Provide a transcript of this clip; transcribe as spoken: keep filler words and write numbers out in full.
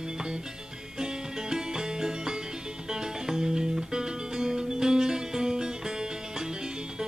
(no speech)